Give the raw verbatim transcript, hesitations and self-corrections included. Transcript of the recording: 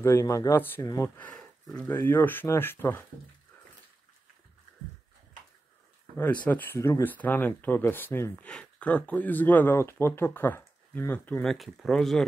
Možda i magacin, možda i još nešto. Aj, sad ću s druge strane to da snimim. Kako izgleda od potoka. Ima tu neke prozore.